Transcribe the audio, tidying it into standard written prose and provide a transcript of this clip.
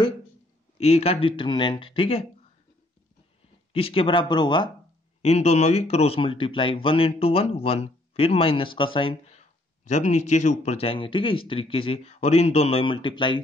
ए का डिटर्मिनेंट, ठीक है, किसके बराबर होगा, इन दोनों की cross multiply, 1 into 1 1, फिर माइनस का साइन जब नीचे से ऊपर जाएंगे, ठीक है, इस तरीके से, और इन दोनों ही मल्टीप्लाई।